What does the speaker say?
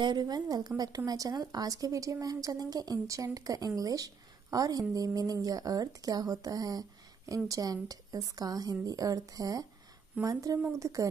Everyone, welcome back to my channel. आज के video में हम जानेंगे इंचेंट का इंग्लिश और हिंदी मीनिंग या अर्थ क्या होता है। इंचेंट, इसका हिंदी अर्थ है मंत्रमुग्ध।